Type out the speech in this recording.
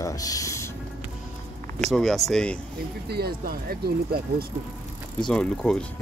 Gosh. This is what we are saying. In 50 years' time, everything will look like old school. This one will look old.